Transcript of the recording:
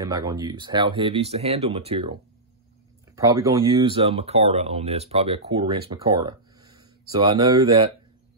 Am I going to use? How heavy is the handle material? Probably going to use a micarta on this, probably a 1/4 inch micarta. So I know that.